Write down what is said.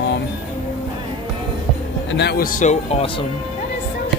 And that was so awesome. That is so